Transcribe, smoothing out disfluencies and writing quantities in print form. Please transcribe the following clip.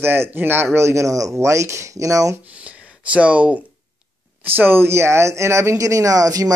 That you're not really gonna like, you know. So yeah, and I've been getting a few.